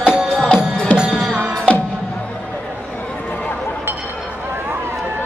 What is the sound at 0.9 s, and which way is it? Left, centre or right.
Music, centre.